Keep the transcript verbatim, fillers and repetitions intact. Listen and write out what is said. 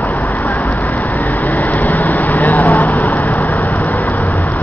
Yeah.